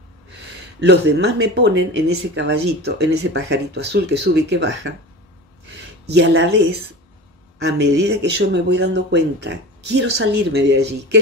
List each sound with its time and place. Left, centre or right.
0.7 s speech: right
6.2 s speech: right